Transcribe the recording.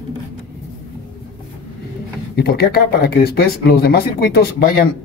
¿Y por qué acá? Para que después los demás circuitos vayan.